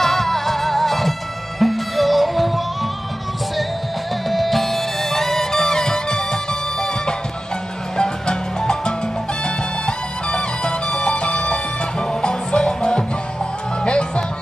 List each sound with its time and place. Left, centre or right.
0.0 s music: centre
4.3 s music: centre; by 13.0 s left
13.8 s music: left